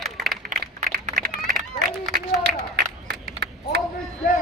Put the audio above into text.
Lady Fiona, on this day.